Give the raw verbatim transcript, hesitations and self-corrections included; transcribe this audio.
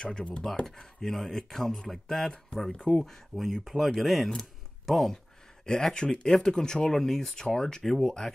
Chargeable dock. You know, it comes like that. Very cool. When you plug it in, boom. It actually, if the controller needs charge, it will actually.